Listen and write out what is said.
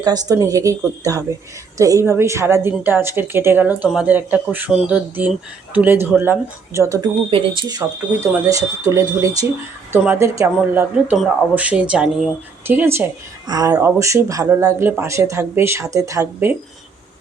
কাজ তো নিজেকেই করতে হবে। তো এইভাবেই সারা দিনটা আজকের কেটে গেল। তোমাদের একটা খুব সুন্দর দিন তুলে ধরলাম, যতটুকু পেরেছি সবটুকুই তোমাদের সাথে তুলে ধরেছি। তোমাদের কেমন লাগলো তোমরা অবশ্যই জানিও, ঠিক আছে? আর অবশ্যই ভালো লাগলে পাশে থাকবে, সাথে থাকবে।